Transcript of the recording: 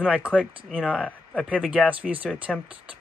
I clicked, you know, I paid the gas fees to attempt to